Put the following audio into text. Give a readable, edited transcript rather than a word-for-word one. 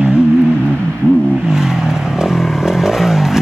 (no speech)